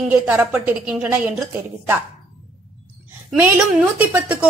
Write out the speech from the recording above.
இங்கே தரப்பட்டிருக்கின்றன என்று தெரிவித்தார். மேலும் 110